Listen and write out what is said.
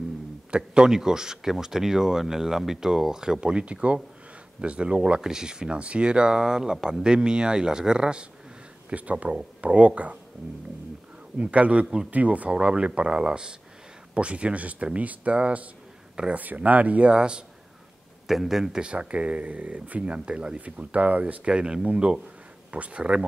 Tectónicos que hemos tenido en el ámbito geopolítico, desde luego la crisis financiera, la pandemia y las guerras, que esto provoca un caldo de cultivo favorable para las posiciones extremistas, reaccionarias, tendentes a que, en fin, ante las dificultades que hay en el mundo, pues cerremos.